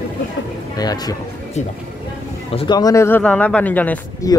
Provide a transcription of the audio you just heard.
大家记好，记得。我是刚刚那车长来帮你讲的一。